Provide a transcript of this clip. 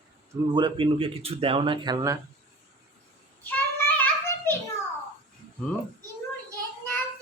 তুমি বলে পিনুকে কিছু দাও না খেলনা। খেলনায় আছে পিনু। হুম। পিনুর।